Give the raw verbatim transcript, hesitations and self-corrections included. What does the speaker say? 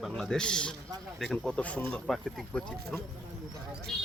বাংলাদেশ। দেখেন কত সুন্দর প্রাকৃতিক বৈচিত্র্য।